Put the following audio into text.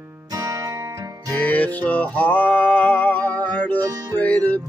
It's a heart afraid of